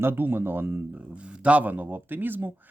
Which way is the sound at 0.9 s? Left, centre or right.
Centre.